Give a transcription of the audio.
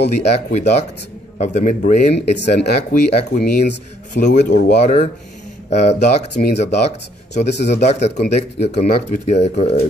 The aqueduct of the midbrain. It's an aqui. Aqui means fluid or water. Duct means a duct. So this is a duct that connect with.